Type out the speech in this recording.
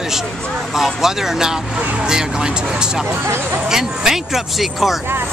About whether or not they are going to accept it. In bankruptcy court.